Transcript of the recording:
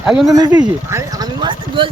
একজনকে মিস দিয়েছি। আমি।